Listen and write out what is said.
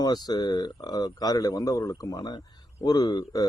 காரில் வந்தவர்களுக்குமான ஒரு